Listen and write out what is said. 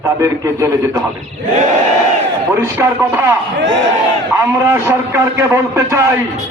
তাদেরকে জেলে যেতে হবে। পরিষ্কার কথা, আমরা সরকারকে বলতে চাই।